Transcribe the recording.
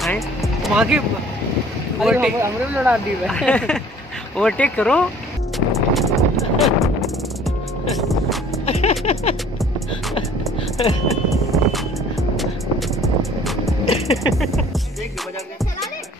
हैं वहाँ की हमरे में लड़ा दी। ओवरटेक करो।